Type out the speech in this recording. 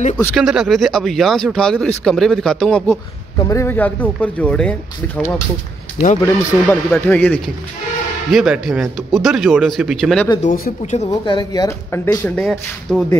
उसके अंदर रख रहे थे, अब यहाँ से उठा के तो इस कमरे में दिखाता हूँ आपको। कमरे में जाके तो ऊपर जोड़े हैं, दिखाऊँ आपको। यहाँ बड़े मासूम बन के बैठे हुए हैं, ये देखिए ये बैठे हुए हैं, तो उधर जोड़े उसके पीछे। मैंने अपने दोस्त से पूछा तो वो कह रहा है कि यार अंडे शंडे हैं तो दे।